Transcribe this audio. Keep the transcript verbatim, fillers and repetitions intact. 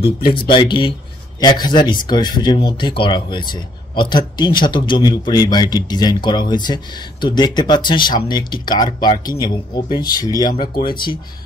Duplex বাড়িটি এক হাজার স্কোয়ার ফিটের মধ্যে করা হয়েছে, অর্থাৎ তিন শতক জমির উপরে এই বাড়িটির ডিজাইন করা হয়েছে। তো দেখতে পাচ্ছেন সামনে একটি কার পার্কিং এবং ওপেন সিঁড়ি আমরা করেছি।